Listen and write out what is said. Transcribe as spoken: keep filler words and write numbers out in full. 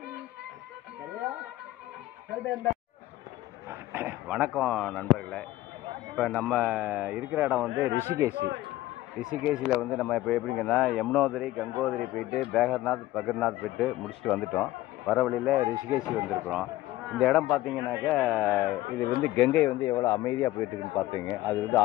வணக்கம் நண்பர்களே. இப்போ நம்ம இருக்கிற இடம் வந்து ரிஷிகேசி. ரிஷிகேசியில் வந்து நம்ம இப்போ எப்படிங்கன்னா யமுனோதரி, கங்கோதரி போயிட்டு பேகர்நாத், பகர்நாத் போயிட்டு முடிச்சுட்டு வந்துட்டோம். வர வழியில் ரிஷிகேசி வந்திருக்கிறோம். இந்த இடம் பார்த்தீங்கன்னாக்கா இது வந்து கங்கை வந்து எவ்வளோ அமைதியாக போயிட்டுருக்குன்னு பார்த்தீங்க. அது வந்து.